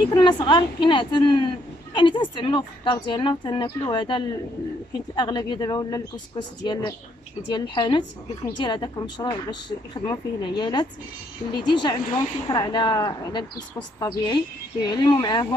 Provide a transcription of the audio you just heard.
كنا صغار لقيناه يعني تنستعملوه في الدار ديالنا وتناكلوه. هذا حيت الأغلبية دابا ولا الكسكس ديال الحانوت. قلت ندير هذاك المشروع باش يخدموا فيه العيالات اللي déjà عندهم فكرة على الكسكس الطبيعي ويعلموا معاهم.